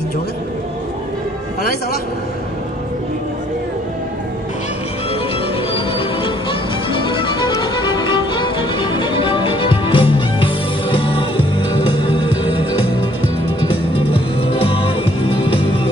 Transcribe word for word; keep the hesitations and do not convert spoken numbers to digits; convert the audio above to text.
咗嘅。係啦，呢首啦。